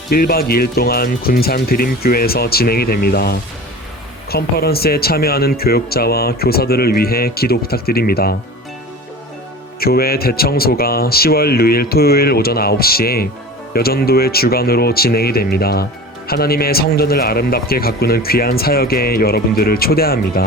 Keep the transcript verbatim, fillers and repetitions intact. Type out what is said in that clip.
일 박 이 일 동안 군산 드림교회에서 진행이 됩니다. 컨퍼런스에 참여하는 교역자와 교사들을 위해 기도 부탁드립니다. 교회 대청소가 시월 육 일 토요일 오전 아홉 시에 여전도회 주관으로 진행이 됩니다. 하나님의 성전을 아름답게 가꾸는 귀한 사역에 여러분들을 초대합니다.